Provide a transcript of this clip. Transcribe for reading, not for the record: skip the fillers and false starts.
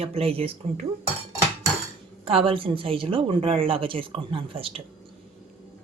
Apply చేసుకుంటూ కావాల్సిన సైజులో ఉండ్రాళ్ళలాగా చేసుకుంటున్నాను ఫస్ట్.